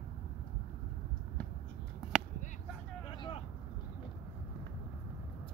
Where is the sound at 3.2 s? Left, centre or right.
Left.